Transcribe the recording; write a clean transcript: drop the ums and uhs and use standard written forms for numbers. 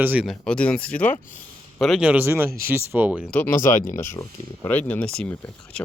Резина 11,2, передня резина 6,5. Тут на задній на широкій, передня на 7,5. Хоча